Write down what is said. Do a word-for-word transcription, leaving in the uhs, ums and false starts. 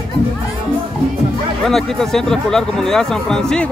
Bueno, aquí está el Centro Escolar Comunidad San Francisco.